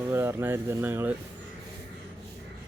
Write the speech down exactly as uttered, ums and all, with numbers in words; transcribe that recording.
പറഞ്ഞ തന്നെ ഞങ്ങൾ.